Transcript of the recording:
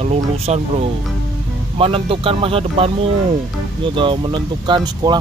Lulusan, bro, menentukan masa depanmu gitu, menentukan sekolah.